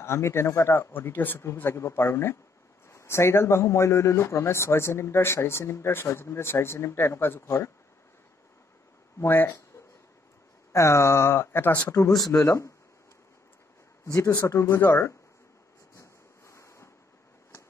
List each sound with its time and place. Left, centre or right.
0.0 s speech: left
9.2 s speech: left
10.7 s speech: left
12.0 s speech: left
12.4 s speech: left
14.0 s speech: left
16.0 s a sound: left